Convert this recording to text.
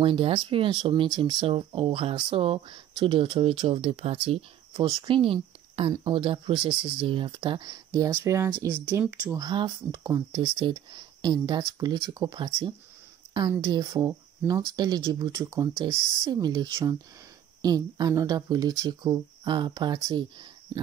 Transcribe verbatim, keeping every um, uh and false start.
When the aspirant submits himself or herself to the authority of the party for screening and other processes thereafter, the aspirant is deemed to have contested in that political party and therefore not eligible to contest same election in another political uh, party.